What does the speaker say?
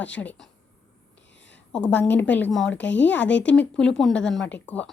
పచ్చడి. ఒక బంగినపల్లి మామిడికాయ, అదైతే మీకు పులుపు ఉండదు అనమాట ఎక్కువ.